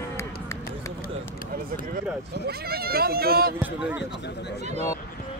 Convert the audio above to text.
Ale zagrywa grać. To musi być bramka! Powinniśmy wygrać. No.